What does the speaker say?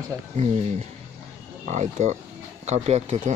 ಆಯಿತು, ಕಾಪಿ ಆಗ್ತೈತೆ.